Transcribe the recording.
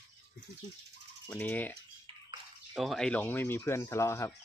วันนี้ โอ้ไอหลงไม่มีเพื่อนทะเลาะครับ